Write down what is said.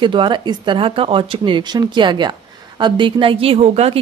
के द्वारा इस तरह का औचक निरीक्षण किया गया। अब देखना ये होगा कि।